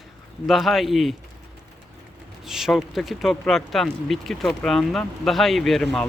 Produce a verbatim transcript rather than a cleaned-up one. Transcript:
Daha iyi. Şoktaki topraktan, bitki toprağından daha iyi verim aldı.